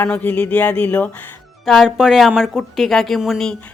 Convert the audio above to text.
খিলি দিয়া দিল। তারপরে আমার কুট্টি কাকিমুনি।